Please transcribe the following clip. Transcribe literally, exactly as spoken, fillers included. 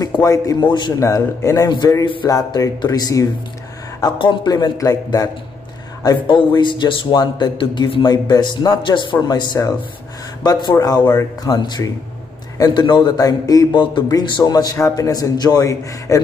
Quite emotional, and I'm very flattered to receive a compliment like that. I've always just wanted to give my best, not just for myself, but for our country. And to know that I'm able to bring so much happiness and joy and